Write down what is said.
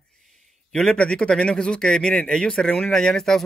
Yo le platico también, don Jesús, que miren, ellos se reúnen allá en Estados